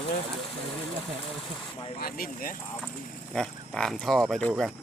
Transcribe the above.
ปลาดิ้นเนี่ย นะตามท่อไปดูกัน